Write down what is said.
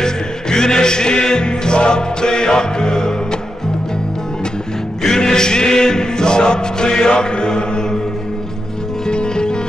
Güneşin zaptı yakın. Güneşin zaptı yakın.